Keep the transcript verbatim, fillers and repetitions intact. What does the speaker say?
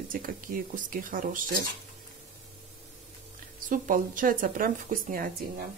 Видите, какие куски хорошие. Суп получается прям вкуснятина.